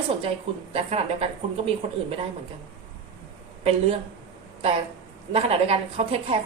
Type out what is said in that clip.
สนใจคุณ แต่ขณะเดียวกันคุณก็มีคนอื่นไม่ได้เหมือนกัน เป็นเรื่อง แต่ในขณะเดียวกันเขา take care.